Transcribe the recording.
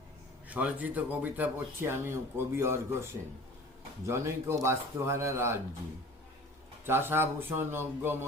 স্বরচিত কবিতা পড়ছি আমি কবি অর্ঘ্য সেন। জনৈক বাস্তুহারা রাজ্যি চাষাভূষণ।